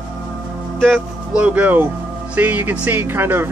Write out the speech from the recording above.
Death logo. See, you can see kind of